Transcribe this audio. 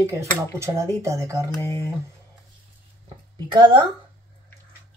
Que es una cucharadita de carne picada.